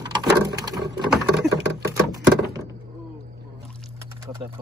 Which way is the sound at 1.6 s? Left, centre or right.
Right.